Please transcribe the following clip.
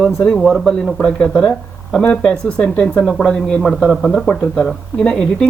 ಒಂದ್ಸರಿ ವರ್ಬಲ್ಲಿನೂ ಕೂಡ ಕೇಳ್ತಾರೆ. ಆಮೇಲೆ ಪ್ಯಾಸಿವ್ ಸೆಂಟೆನ್ಸನ್ನು ಕೂಡ ನಿಮ್ಗೆ ಏನು ಮಾಡ್ತಾರಪ್ಪ ಅಂದ್ರೆ ಕೊಟ್ಟಿರ್ತಾರೆ. ಇನ್ನು ಎಡಿಟಿಂಗ್.